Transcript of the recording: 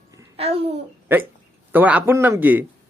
এই, তোমার আপুর নাম কি?